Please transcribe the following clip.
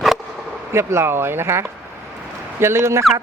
เรียบร้อยนะคะ อย่าลืมนะคะ